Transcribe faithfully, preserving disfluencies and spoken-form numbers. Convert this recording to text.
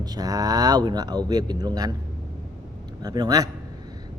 เช้าพี่น้องเอาเวียกเป็นโรงงาน มาพี่น้องนะ